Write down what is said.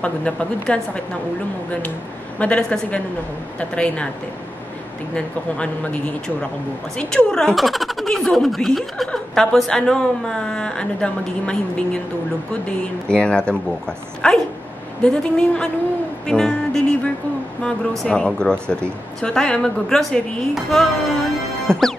Pagod na pagod ka, sakit ng ulo mo, ganun. Madalas kasi ganun ako. Tatry natin. Tignan ko kung anong magiging itsura ko bukas. Itsura! Hindi zombie! Tapos ano daw, magiging mahimbing yung tulog ko din. Tingnan natin bukas. Ay! Dadating na yung ano, pina-deliver ko. Mga grocery. Oo, grocery. So tayo ay mag-grocery haul!